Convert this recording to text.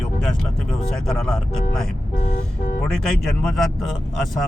योग्य असला तर व्यवसाय करायला हरकत नाही. कोणी काही जन्मजात असा.